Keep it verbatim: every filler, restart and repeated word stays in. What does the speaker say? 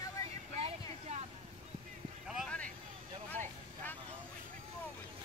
Get it. Good job. Yellow. Yellow ball.